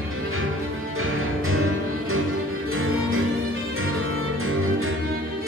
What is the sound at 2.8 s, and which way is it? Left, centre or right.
Music, right.